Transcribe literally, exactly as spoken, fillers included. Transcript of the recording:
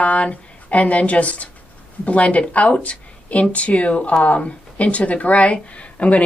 On and then just blend it out into, um, into the gray. I'm gonna